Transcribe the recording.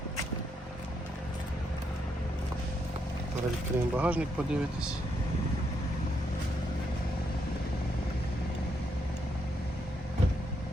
Зараз відкриємо багажник, подивитись.